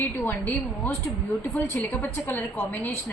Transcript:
2 అండి. Most beautiful చిలకపచ్చ colour combination.